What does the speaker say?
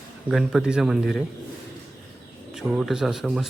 गणपतीचं मंदिर आहे, छोटंसं असं मस्त.